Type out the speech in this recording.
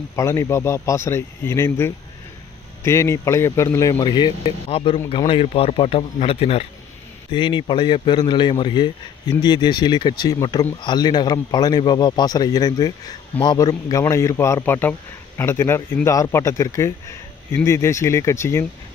பழனி பாபா பாசறை இணைந்து தேனி பழைய பேருந்து நிலையம் அருகே மாபெரும் கவன ஈர்ப்பு ஆர்ப்பாட்டம் நடத்தினர். தேனி பழைய பேருந்து நிலையம் அருகே இந்திய தேசிய லீக் கட்சி மற்றும் அல்லிநகரம் பழனி பாபா பாசறை இணைந்து மாபெரும் கவன ஈர்ப்பு ஆர்ப்பாட்டம் நடத்தினர். இந்த ஆர்ப்பாட்டத்திற்கு இந்திய தேசிய லீக் கட்சியின்